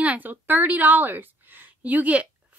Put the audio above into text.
So $30. You get